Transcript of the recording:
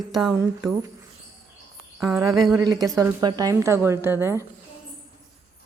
ಉಂಟು. ರವೆ ಹುರಿಲಿಕ್ಕೆ ಸ್ವಲ್ಪ ಟೈಮ್ ತಗೊಳ್ತದೆ.